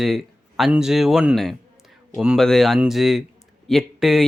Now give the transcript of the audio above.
51 958.